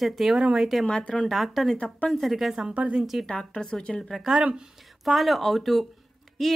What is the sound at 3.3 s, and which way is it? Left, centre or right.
Speech, left.